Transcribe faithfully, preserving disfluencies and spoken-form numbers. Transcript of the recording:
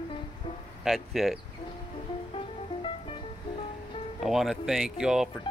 That's it. I want to thank you all for